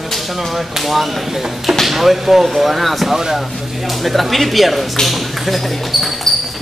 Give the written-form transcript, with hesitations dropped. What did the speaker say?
Ya no es como antes, que movés poco, ganás, ahora me transpiro y pierdo, sí.